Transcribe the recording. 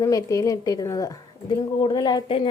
Material ഇട്ടിരുന്നത്. ഇതിലും കൂടുതലായിട്ട്.